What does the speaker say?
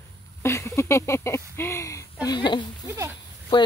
Pues.